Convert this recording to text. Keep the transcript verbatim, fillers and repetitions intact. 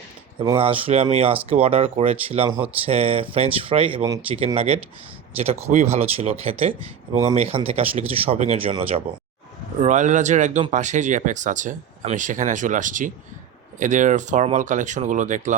এবং আসলে আমি আজকে অর্ডার করেছিলাম হচ্ছে ফ্রেঞ্চ ফ্রাই এবং চিকেন নাগেট, যেটা খুবই ভালো ছিল খেতে। এবং আমি এখান থেকে আসলে কিছু শপিংয়ের জন্য যাব। রয়্যাল রাজের একদম পাশেই যে অ্যাপেক্স আছে, আমি সেখানে আসলে আসছি। এদের ফর্মাল কালেকশনগুলো দেখলাম।